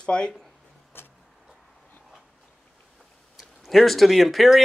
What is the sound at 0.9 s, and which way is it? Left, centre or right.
Vehicle, left.